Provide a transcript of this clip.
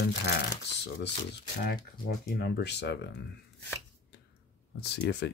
Packs. So this is pack lucky number 7. Let's see if it